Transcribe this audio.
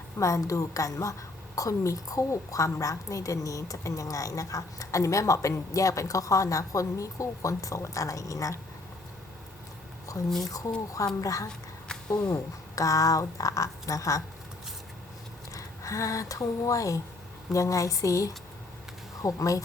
มาดูกันว่าคนมีคู่ความรักในเดือนนี้จะเป็นยังไงนะคะ อันนี้แม่หมอเป็นแยกเป็นข้อๆนะ คนมีคู่คนโสดอะไรอย่างนี้นะ คนมีคู่ความรัก อู้เก้าดาบนะคะ ห้าถ้วย ยังไงสิ หกไม้